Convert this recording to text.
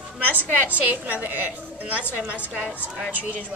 Muskrats saved Mother Earth, and that's why muskrats are treated well.